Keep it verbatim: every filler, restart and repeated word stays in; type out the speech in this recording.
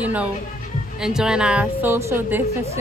You know, enjoying our social distancing.